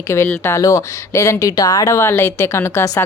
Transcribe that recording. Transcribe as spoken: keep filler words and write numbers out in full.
వెళ్ళటాలు, లేదంటే ఇటు ఆడవాళ్ళు అయితే కనుక.